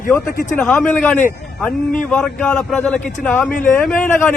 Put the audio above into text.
యువతకిచ్చిన హామీలు గాని, అన్ని వర్గాల ప్రజలకు ఇచ్చిన హామీలు ఏమైనా గాని.